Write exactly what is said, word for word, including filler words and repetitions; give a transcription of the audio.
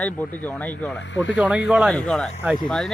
പൊട്ടിച്ച് ഉണങ്ങിക്കോളാൻ. പൊട്ടിച്ച് ഉണങ്ങിക്കോളാനോ? ഉണങ്ങിക്കോളാൻ. ആ, ശരി.